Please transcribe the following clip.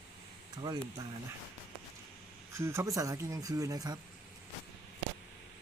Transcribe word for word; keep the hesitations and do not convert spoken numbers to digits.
เขาก็ลืมตานะ คือเขาเป็นสัตว์หากินกลางคืนนะครับ